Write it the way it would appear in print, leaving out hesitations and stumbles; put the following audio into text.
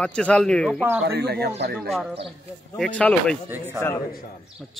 5-6 साल नहीं हुई होगी, एक साल हो गई। एक साल। अच्छा।